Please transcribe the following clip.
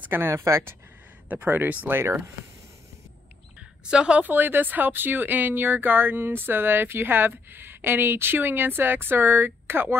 It's going to affect the produce later. So hopefully this helps you in your garden so that if you have any chewing insects or cutworm